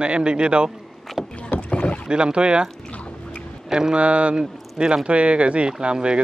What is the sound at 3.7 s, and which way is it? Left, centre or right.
Speech, centre.